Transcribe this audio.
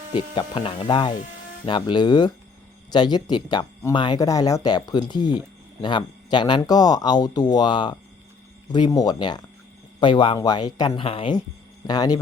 ติดกับผนังได้นะครับหรือ จะยึดติดกับไม้ก็ได้แล้วแต่พื้นที่นะครับ จากนั้นก็เอาตัว รีโมทเนี่ย ไปวางไว้กันหายนะฮะอันนี้